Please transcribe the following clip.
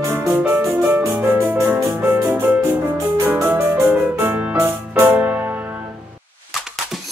(no speech)